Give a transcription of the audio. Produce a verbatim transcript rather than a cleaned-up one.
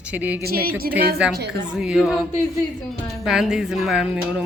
İçeriye girmek yok. Teyzem kızıyor. Teyze izin vermiyor. Ben de izin vermiyorum.